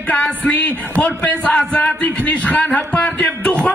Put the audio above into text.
Կայացնի որպես ազատ, ինքնիշխան, հպարտ եւ դուխով։